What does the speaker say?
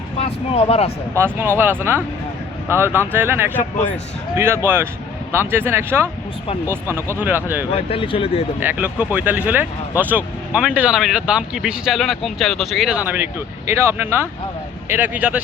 5 মণ over আছে। 5 মণ over আছে না? তাহলে দাম চাইলেন 100 বয়স। 2 দাঁত বয়স, দাম চাইছেন 155। 55। কত হলে রাখা যাবে ভাই? 45 হলে দিয়ে দেবো। 1,45,000 হলে। দর্শক কমেন্টে জানাবেন এটার দাম কি বেশি চাইলো না কম চাইলো, দর্শক এটা জানাবেন একটু। এটাও আপনার না? হ্যাঁ ভাই। এটা কি যাতে?